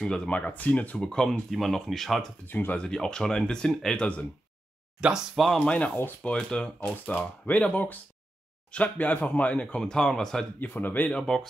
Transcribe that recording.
Magazine zu bekommen, die man noch nicht hat, beziehungsweise die auch schon ein bisschen älter sind. Das war meine Ausbeute aus der Vaderbox. Schreibt mir einfach mal in den Kommentaren, was haltet ihr von der Vaderbox?